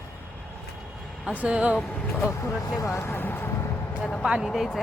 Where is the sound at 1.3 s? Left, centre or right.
Centre.